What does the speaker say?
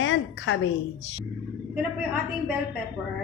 And cabbage. Ito na po yung ating bell pepper.